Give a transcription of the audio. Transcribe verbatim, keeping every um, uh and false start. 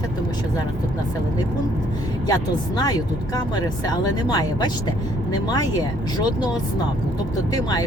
Тому що зараз тут населений пункт. Я то знаю, тут камери, все, але немає, бачите, немає жодного знаку. Тобто ти маєш.